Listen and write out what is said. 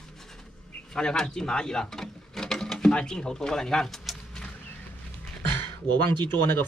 大家看进蚂蚁了，来镜头拖过来，你看，我忘记做那个。